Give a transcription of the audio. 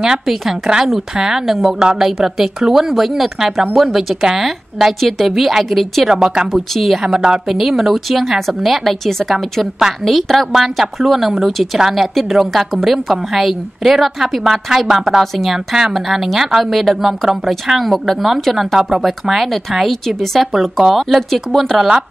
ពីខាងក្រៅនោះថា នឹងមកដល់ដីប្រទេសខ្លួនវិញនៅថ្ងៃ9វិច្ឆិកា ដែលជាទិវាឯករាជ្យជាតិរបស់កម្ពុជា ហើយមកដល់ពេលនេះមនុស្សជាង50នាក់ដែលជាសកម្មជនបក្សនេះត្រូវបានចាប់ខ្លួន និងមនុស្សជាច្រើនអ្នកទៀតរងការគំរាមកំហែង។ រាជរដ្ឋាភិបាលថៃបានផ្ដល់សញ្ញាណថា មិនអនុញ្ញាតឲ្យមេដឹកនាំក្រុមប្រឆាំងមកដឹកនាំជនអន្តោប្រវេសន៍ខ្មែរនៅថៃ ជាពិសេសពលករលើកជាក្បួនត្រឡប់។